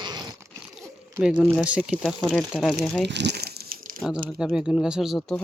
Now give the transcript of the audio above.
বেগুন গাছে কিতা করের তারা দেখাই। আর বেগুন গাছের যত।